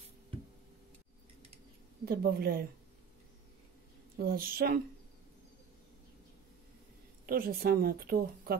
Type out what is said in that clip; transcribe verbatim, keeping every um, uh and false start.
Добавляю ладжам. То же самое, кто как.